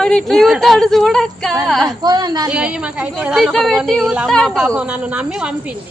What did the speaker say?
ఇట్లా చూస్తాడు చూడక్క. ఇక ఈమెకైతే ఏదన్నా ఒకటి కొని వీళ్ళ అమ్మ పాపం నన్ను నమ్మి పంపింది.